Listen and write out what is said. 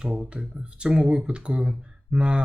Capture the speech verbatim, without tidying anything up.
В цьому випадку на